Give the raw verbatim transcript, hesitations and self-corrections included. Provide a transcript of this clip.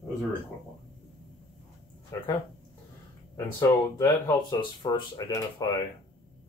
Those are equivalent. Okay? And so that helps us first identify